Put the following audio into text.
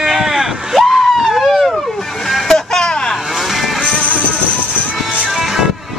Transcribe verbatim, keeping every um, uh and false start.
Woo!